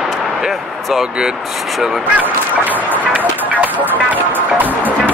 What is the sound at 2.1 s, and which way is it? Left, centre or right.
Music, right.